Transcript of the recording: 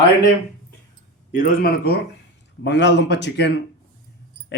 Hi అండి, ఈరోజు మనకు బంగాళదుంప చికెన్.